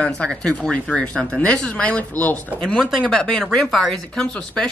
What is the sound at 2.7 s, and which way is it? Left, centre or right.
Speech, centre.